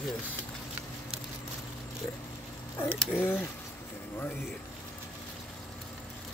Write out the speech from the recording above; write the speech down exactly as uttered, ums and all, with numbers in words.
Yes. Yeah. Right there and right here.